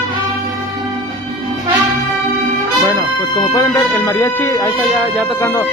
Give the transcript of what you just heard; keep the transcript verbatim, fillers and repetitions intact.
Bueno, pues como pueden ver, el mariachi ahí está ya, ya tocando.